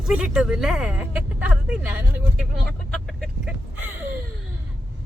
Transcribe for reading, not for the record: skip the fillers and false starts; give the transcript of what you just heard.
ഉപ്പിലിട്ടത് അല്ലേ? അത് തിന്നാനാണ് കുട്ടി പോണത്.